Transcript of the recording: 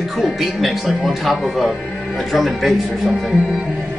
Cool beat mix, like on top of a drum and bass or something.